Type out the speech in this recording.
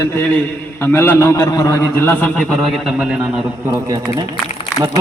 ಅಂತ ಹೇಳಿ ನಮ್ಮೆಲ್ಲ ನೌಕರ ಪರವಾಗಿ, ಜಿಲ್ಲಾ ಸಮಿತಿ ಪರವಾಗಿ ತಮ್ಮಲ್ಲಿ ನಾನು ಹೃತ್ಪೂರ್ವಕ ಹೇಳ್ತೇನೆ. ಮತ್ತು.